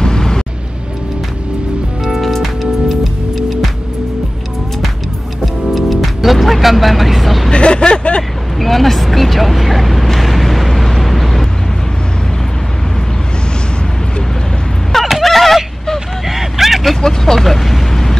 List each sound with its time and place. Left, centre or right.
0.0 s music: centre
2.0 s music: centre
5.4 s music: centre
7.5 s speech: left
8.2 s vehicle: centre
15.0 s vehicle: centre
17.0 s vehicle: centre